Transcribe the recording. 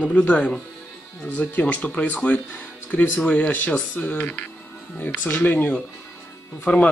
Наблюдаем за тем, что происходит. Скорее всего, я сейчас, к сожалению, формат.